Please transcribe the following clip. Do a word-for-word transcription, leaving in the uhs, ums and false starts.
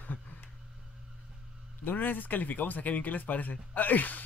De una vez descalificamos a Kevin, ¿qué les parece? Ay.